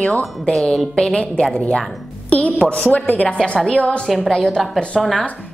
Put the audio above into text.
Del pene de Adrián. Y por suerte y gracias a Dios siempre hay otras personas.